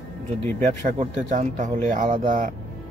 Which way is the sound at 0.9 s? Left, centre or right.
Right.